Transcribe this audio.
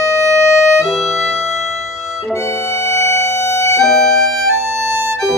(no speech)